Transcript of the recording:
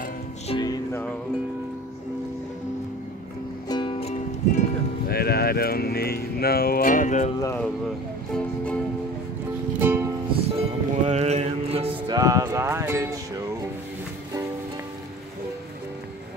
She knows that I don't need no other lover. Somewhere in the starlight it shows me.